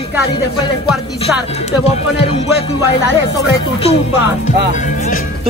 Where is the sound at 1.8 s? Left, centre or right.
Centre.